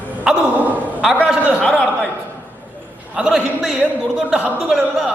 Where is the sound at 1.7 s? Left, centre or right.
Centre.